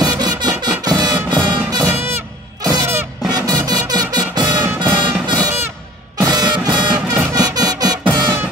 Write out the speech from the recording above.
(no speech)